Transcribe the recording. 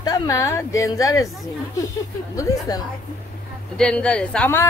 মা ডেঞ্জারাস জিনিস, বুঝেছেন? ডেঞ্জারাস। আমার।